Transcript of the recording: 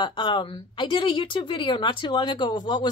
I did a YouTube video not too long ago of what was